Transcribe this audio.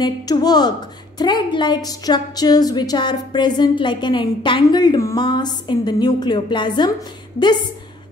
Network, thread-like structures which are present like an entangled mass in the nucleoplasm. This